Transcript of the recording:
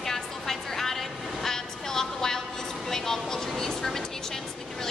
Gas sulfites are added to kill off the wild yeast. We're doing all cultured yeast fermentation, so we can really